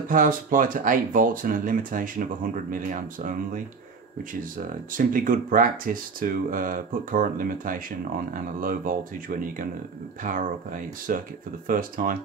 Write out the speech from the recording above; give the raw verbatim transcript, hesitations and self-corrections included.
The power supply to eight volts and a limitation of a hundred milliamps only, which is uh, simply good practice to uh, put current limitation on and a low voltage when you're gonna power up a circuit for the first time.